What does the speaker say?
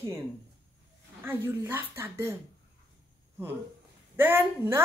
And you laughed at them. Then now.